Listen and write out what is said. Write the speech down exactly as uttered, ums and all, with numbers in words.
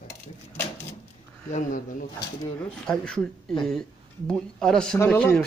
Yanlardan oturtuyoruz. Hayır, şu e, bu arasındaki Kanala.